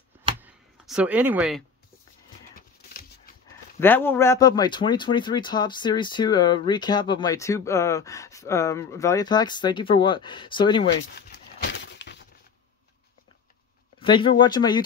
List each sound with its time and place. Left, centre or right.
0.4 s a sound: centre
3.8 s speech: centre
11.1 s horse: left
13.9 s speech: centre